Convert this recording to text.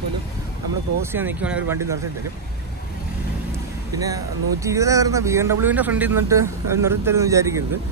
പോലും നമ്മൾ ക്രോസ് ചെയ്യാൻ നിൽക്കുകയാണെങ്കിൽ അവർ വണ്ടി നിർത്തി തരും. പിന്നെ 120 വരുന്ന BMW-ന്റെ ഫ്രണ്ടിൽ നിന്നിട്ട് നിർത്തി തരുമെന്ന് വിചാരിക്കരുത്.